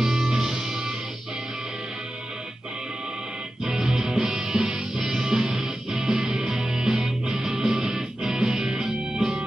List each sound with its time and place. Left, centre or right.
0.0 s music: centre
3.6 s music: right